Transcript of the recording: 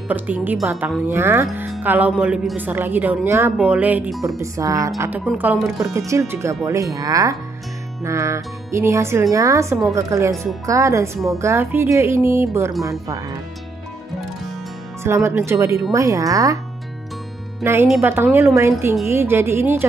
Dipertinggi batangnya. Kalau mau lebih besar lagi daunnya boleh diperbesar, ataupun kalau mau diperkecil juga boleh ya. Nah, ini hasilnya. Semoga kalian suka dan semoga video ini bermanfaat. Selamat mencoba di rumah ya. Nah, ini batangnya lumayan tinggi, jadi ini